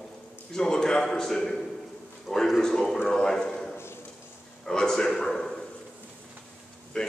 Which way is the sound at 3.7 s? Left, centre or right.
Left.